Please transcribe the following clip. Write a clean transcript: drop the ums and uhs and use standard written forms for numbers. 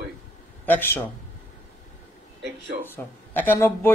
100। 100। 91।